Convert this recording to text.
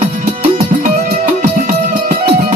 (no speech)